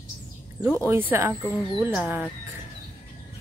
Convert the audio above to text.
Luoy sa akong bulak.